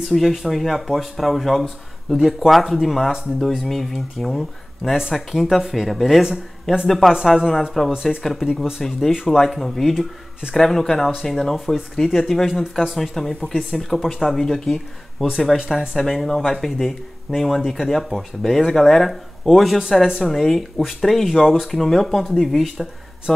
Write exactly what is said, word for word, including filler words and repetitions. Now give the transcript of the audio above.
Sugestões de apostas para os jogos do dia quatro de março de dois mil e vinte e um, nessa quinta-feira, beleza? E antes de eu passar as análises para vocês, quero pedir que vocês deixem o like no vídeo, se inscreve no canal se ainda não for inscrito e ative as notificações também, porque sempre que eu postar vídeo aqui, você vai estar recebendo e não vai perder nenhuma dica de aposta, beleza, galera? Hoje eu selecionei os três jogos que, no meu ponto de vista, são